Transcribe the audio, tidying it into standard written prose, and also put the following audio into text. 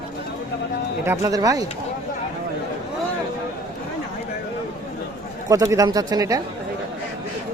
এটা আপনাদের ভাই? কত কি দাম চাচ্ছেন এটা?